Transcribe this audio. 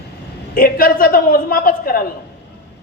एकरचं तर मोजमापच करायला नको.